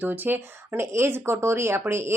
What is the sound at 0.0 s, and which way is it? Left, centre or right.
Speech, right.